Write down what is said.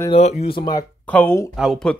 It up using my code. I will put